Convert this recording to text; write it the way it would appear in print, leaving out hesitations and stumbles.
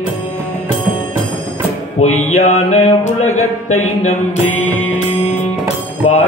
பொய்யான உலகத்தை நம்பி.